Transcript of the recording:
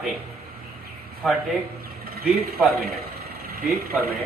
Rate beat per minute, beat per minute.